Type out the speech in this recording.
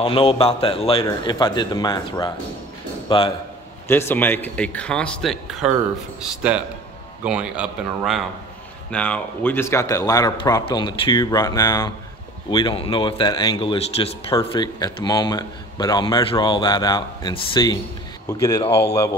I'll know about that later if I did the math right. But this will make a constant curve step going up and around. Now, we just got that ladder propped on the tube right now. We don't know if that angle is just perfect at the moment, but I'll measure all that out and see. We'll get it all level.